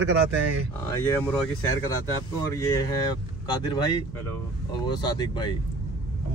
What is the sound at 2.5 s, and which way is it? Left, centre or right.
Speech, centre.